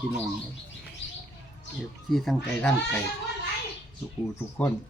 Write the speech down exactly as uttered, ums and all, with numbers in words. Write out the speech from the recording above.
พี่น้อง เอฟ ซีทั้งไกลทั้งไกล ทุกผู้ทุกคน